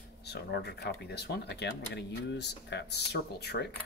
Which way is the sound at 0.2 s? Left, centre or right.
Left.